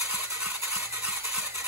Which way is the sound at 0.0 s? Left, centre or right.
Centre.